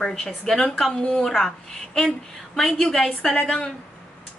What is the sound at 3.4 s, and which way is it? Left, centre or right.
Speech, centre.